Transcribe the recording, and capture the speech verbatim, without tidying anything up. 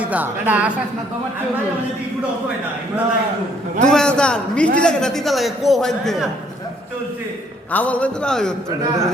তিতা। তুমি স্যার মিষ্টি লাগে না তিতা লাগে কো হইতে? আমার তো না হতো না।